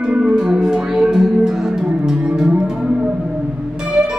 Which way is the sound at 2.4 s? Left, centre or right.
Centre.